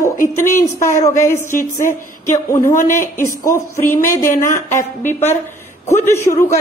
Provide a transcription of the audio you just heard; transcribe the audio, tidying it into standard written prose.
वो इतने इंस्पायर हो गए इस चीज से कि उन्होंने इसको फ्री में देना एफबी पर खुद शुरू कर।